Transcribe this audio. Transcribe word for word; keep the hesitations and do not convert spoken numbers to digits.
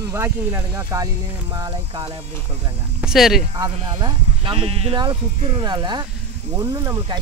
Walking நடங்க காலையில மாலை காலை அப்படின்னு சொல்கிறாங்க. சரி. அதனால நம்ம இதனால சுற்றுறதுனால ஒன்றும் நம்மளுக்கு.